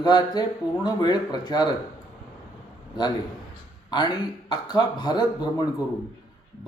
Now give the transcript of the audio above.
संघाचे पूर्ण वेळ प्रचारक झाले आणि अख्खा भारत भ्रमण करून.